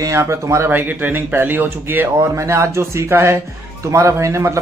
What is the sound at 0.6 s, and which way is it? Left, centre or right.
Speech, right.